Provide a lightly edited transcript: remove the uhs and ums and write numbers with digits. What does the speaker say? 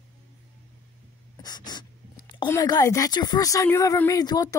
Oh my god, that's your first sound you've ever made. What the?